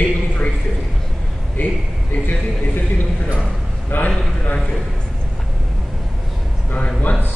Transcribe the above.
8 looking for 850. 8, 850, 850 looking for 9. 9 looking for 950. 9 once.